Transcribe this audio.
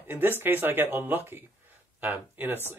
In this case, I get unlucky. In